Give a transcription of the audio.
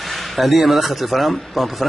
هذه مضخة ال frein، pompe frein.